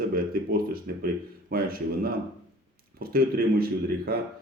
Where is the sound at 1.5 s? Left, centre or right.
Right.